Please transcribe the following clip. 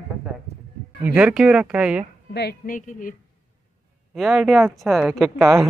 इधर क्यों रखा है ये? बैठने के लिए। ये आइडिया अच्छा है कि टायर।